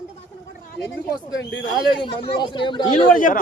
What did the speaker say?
ఎందుకు వస్తుందండి? రాలేదు, మందు వాసన ఏం రాలేదు. వీళ్ళు కూడా.